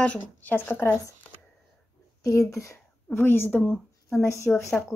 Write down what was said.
Сейчас как раз перед выездом наносила всякую.